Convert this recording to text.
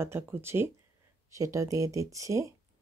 পাতা কুচি, সেটাও দিয়ে দিচ্ছি।